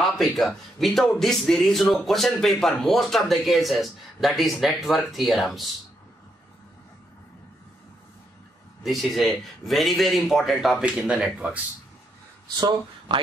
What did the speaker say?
Topic. Without this, there is no question paper most of the cases, that is network theorems. This is a very, very important topic in the networks. So I